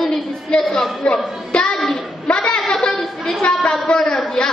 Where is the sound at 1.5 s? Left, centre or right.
Left.